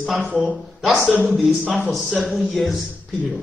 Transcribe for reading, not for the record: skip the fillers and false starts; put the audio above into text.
Stand for, that 7 days stand for 7 years period.